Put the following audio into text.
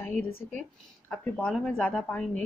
चाहिए, जिससे कि आपके बालों में ज़्यादा पानी नहीं।